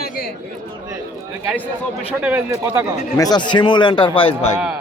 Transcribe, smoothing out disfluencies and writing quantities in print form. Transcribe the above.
মেসার শিমুল enterprise ভাই।